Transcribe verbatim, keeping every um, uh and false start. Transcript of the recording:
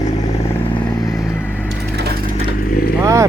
ไป